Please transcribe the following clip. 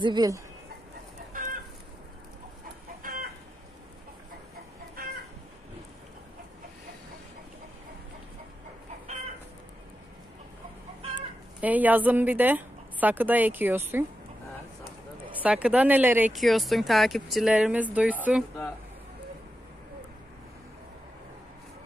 Zibil. Yazın bir de sakıda ekiyorsun. Sakıda neler ekiyorsun, takipçilerimiz duysun. Sakıda.